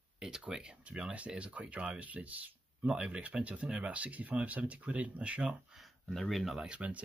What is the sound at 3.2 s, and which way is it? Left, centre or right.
Speech, right.